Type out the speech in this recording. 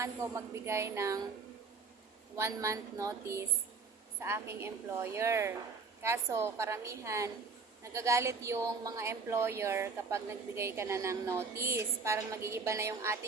Ko magbigay ng 1 month notice sa aking employer. Kaso, karamihan, nagagalit yung mga employer kapag nagbigay ka na ng notice. Parang mag-iiba na yung attitude.